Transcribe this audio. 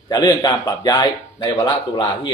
จะเลื่อนการปรับย้ายในวาระตุลาที่